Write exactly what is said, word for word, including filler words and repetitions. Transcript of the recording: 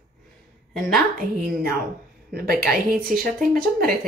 እና ይሄኛው በቃ ይሄን ሲሸተኝ መጀመሪያ።